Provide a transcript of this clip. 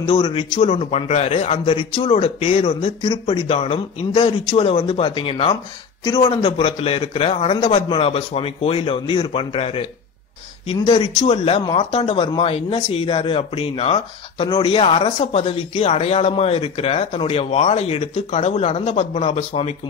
வந்து ஒரு ரிச்சுவல் ஒன்று பண்றாரு. அந்த ரிச்சுவலோட பேர் வந்து திருப்படிதானம். இந்த ரிச்சுவலை வந்து பாத்தீங்கன்னா திருவனந்தபுரத்துல இருக்கிற அனந்த பத்மநாப சுவாமி கோயில வந்து இவர் பண்றாரு. இந்த ரிச்சுவல்ல மார்த்தாண்டவர்மா என்ன செய்யறாரு அப்படின்னா, தன்னுடைய அரச பதவிக்கு அடையாளமா இருக்கிற தன்னுடைய வாளை எடுத்து கடவுள் அனந்த பத்மநாப சுவாமிக்கு